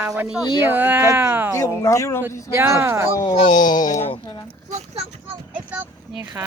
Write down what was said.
วันนี้ว้าว จิ้วเนาะ สุดยอด โอ้ นี่ค่ะ